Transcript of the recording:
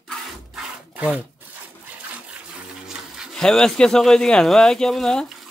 Qo'y. Havasga sog'aydigan va aka buni.